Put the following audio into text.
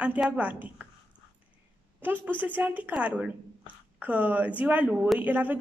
Antiacvatic. Cum spusese anticarul? Că ziua lui era.